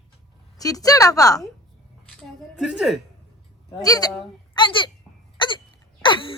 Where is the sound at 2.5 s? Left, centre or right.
Centre.